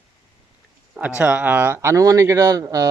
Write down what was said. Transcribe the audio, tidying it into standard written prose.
আচ্ছা, আনুমানিক এটার